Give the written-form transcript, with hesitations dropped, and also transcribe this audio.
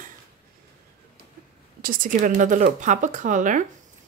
Just to give it another little pop of color.